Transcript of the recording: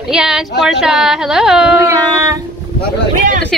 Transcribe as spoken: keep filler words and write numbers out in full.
Ayan, si Portia. Hello! Ito si